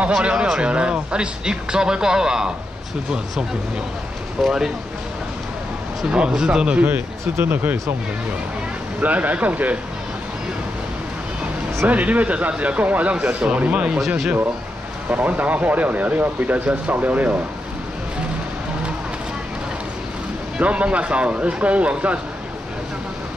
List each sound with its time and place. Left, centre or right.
0.2 s speech: right
4.4 s speech: centre
6.1 s speech: centre
7.4 s speech: right
9.0 s speech: right
11.9 s speech: right
13.1 s speech: centre
13.8 s speech: centre
15.0 s speech: right
20.5 s speech: right